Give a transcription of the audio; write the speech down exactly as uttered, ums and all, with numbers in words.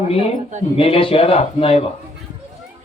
मी मेल्याशिवाय राहत नाही बा.